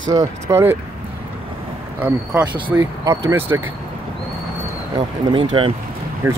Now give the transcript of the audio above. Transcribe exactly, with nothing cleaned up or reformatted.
Uh, that's about it. I'm cautiously optimistic. Well, in the meantime, here's